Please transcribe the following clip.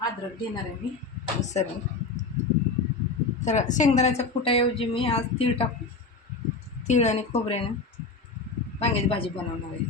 अद्रक घेणार आहे मी, विसरले. तर शेंगदाण्याच्या कुटाऐवजी मी आज तीळ टाकू, तीळ आणि खोबऱ्यानं वांग्याची भाजी बनवणार आहे.